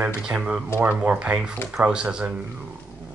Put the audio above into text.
It became a more and more painful process, and